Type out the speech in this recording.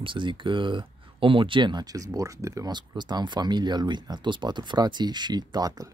Cum să zic, omogen acest zbor de pe masculul ăsta în familia lui, da? Toți patru frații și tatăl.